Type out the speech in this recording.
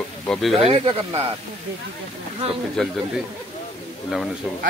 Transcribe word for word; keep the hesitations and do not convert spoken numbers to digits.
ବବି ଭାଇ ଜଗନ୍ନାଥ। କଫି ଚାଲିଛନ୍ତି ପିଲାମାନେ ସବୁ।